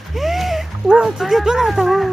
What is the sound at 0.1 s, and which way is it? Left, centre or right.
Speech, centre.